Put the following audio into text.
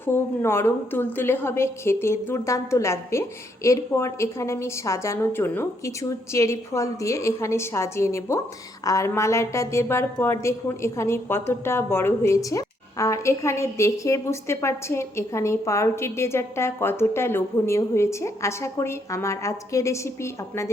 খুব নরম তুলতুলে হবে, খেতে দুর্দান্ত লাগবে। এরপর এখানে আমি সাজানোর জন্য কিছু চেরি ফল দিয়ে এখানে সাজিয়ে নেব। আর মালাটা দেবার পর দেখুন এখানে কতটা বড় হয়েছে। আর এখানে দেখে বুঝতে পারছেন এখানে পাউরুটির ডেজার্টটা কতটা লোভনীয় হয়েছে। আশা করি আমার আজকের রেসিপি আপনাদের।